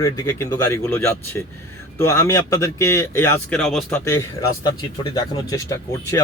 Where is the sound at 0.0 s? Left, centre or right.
Centre.